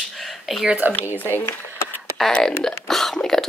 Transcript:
I hear it's amazing. And oh my god,